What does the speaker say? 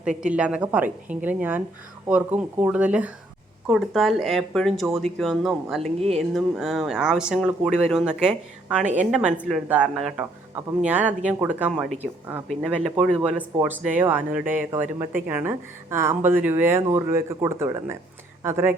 തെറ്റില്ല എന്നൊക്കെ പറയും. എങ്കിലും ഞാൻ ഓർക്കും കൂടുതൽ കൊടുത്താൽ എപ്പോഴും ചോദിക്കുമെന്നും അല്ലെങ്കിൽ എന്നും ആവശ്യങ്ങൾ കൂടി വരുമെന്നൊക്കെ ആണ് എന്റെ മനസ്സിലൊരു ധാരണ കേട്ടോ. അപ്പം ഞാൻ അധികം കൊടുക്കാൻ മടിക്കും. പിന്നെ വല്ലപ്പോഴും ഇതുപോലെ സ്പോർട്സ് ഡേയോ ആനുവൽ ഡേയോ ഒക്കെ വരുമ്പോഴത്തേക്കാണ് 50 രൂപയോ 100 രൂപയൊക്കെ കൊടുത്തു വിടുന്നത്. അത്രയൊക്കെ.